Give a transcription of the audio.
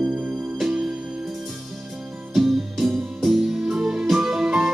(no speech)